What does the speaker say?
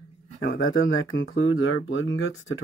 And with that done, that concludes our Bloodengutz tutorial.